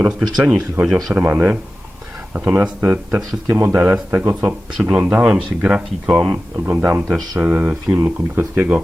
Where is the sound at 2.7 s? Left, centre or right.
Centre.